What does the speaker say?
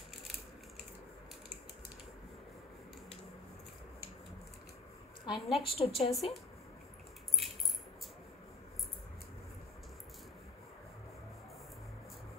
And next వచ్చేసి.